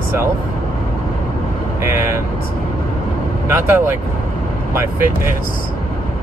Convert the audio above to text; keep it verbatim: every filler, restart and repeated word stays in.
Myself. And not that like my fitness.